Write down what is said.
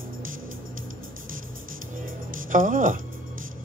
Pa.